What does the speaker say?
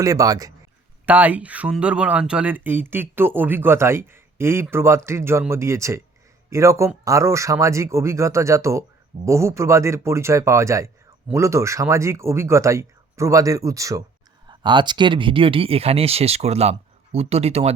বাঘ। তাই সুন্দরবন অঞ্চলের এই তিক্ত অভিজ্ঞতাই এই প্রবাদটির জন্ম দিয়েছে। এরকম আরও সামাজিক অভিজ্ঞতাজাত বহু প্রবাদের পরিচয় পাওয়া যায়। মূলত সামাজিক অভিজ্ঞতাই প্রবাদের উৎস। আজকের ভিডিওটি এখানে শেষ করলাম। উত্তরটি তোমাদের।